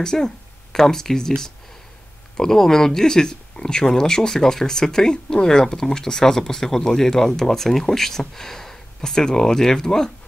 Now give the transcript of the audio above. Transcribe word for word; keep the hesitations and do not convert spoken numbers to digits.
Ферзя. Камский здесь подумал минут десять, ничего не нашел, сыграл ферзь цэ три, ну, наверное, потому что сразу после хода ладья е два сдаваться не хочется. Последовало ладья эф два.